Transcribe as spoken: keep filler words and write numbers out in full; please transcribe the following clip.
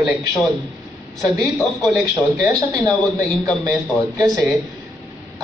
Collection. Sa date of collection, kaya siya tinawag na income method kasi.